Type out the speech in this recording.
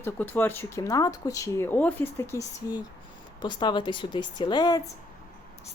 Таку творчу кімнатку чи офіс такий свій, поставити сюди стілець.